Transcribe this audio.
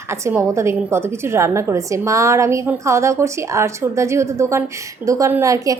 আজকে মমতা দেখুন কত কিছু রান্না করেছে। মা আর আমি এখন খাওয়া দাওয়া করছি। আর ছোটদা যেহেতু দোকান দোকান আর কি।